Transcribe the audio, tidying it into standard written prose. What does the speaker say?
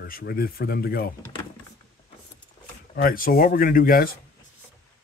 Ready for them to go. All right, so what we're going to do, guys,